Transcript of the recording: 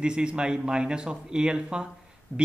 This is my minus of A alpha, B.